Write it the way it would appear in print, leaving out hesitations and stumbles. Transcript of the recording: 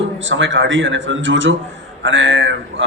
સમય કાઢી અને ફિલ્મ જોજો અને.